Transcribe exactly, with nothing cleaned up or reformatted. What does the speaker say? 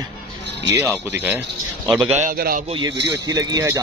ये आपको दिखाया। और बकाया अगर आपको ये वीडियो अच्छी लगी है।